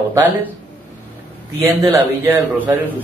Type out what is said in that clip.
Botales, tiende la Villa del Rosario sus